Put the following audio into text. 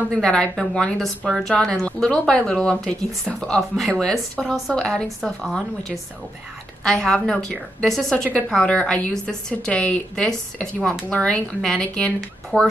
Something that I've been wanting to splurge on, and little by little I'm taking stuff off my list, but also adding stuff on, which is so bad. I have no cure. This is such a good powder. I used this today. This, if you want blurring, Mannikin Pore